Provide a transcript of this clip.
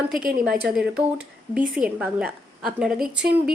থেকে নিমাই চাঁদের report, BCN Bangla. আপনারা দেখছেন।